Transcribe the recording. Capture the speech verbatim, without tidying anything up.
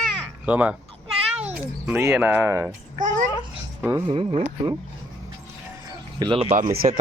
సోమా, నువ్వేనా? పిల్లలు బాగా మిస్ అవుతారు.